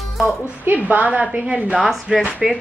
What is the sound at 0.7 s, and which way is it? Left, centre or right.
A woman's voice, right.